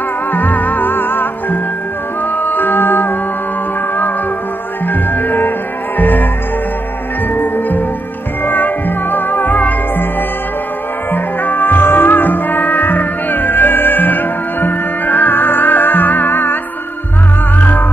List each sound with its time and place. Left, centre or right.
0.3 s music: left
4.8 s music: left
7.3 s music: left
11.1 s music: left
17.6 s music: left